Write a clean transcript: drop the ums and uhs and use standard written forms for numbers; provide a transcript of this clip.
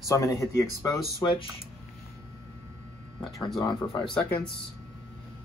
So I'm going to hit the expose switch. That turns it on for 5 seconds.